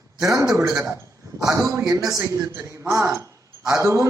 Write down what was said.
திறந்து விடுகிறார். அதுவும் என்ன செய்து தெரியுமா? அதுவும்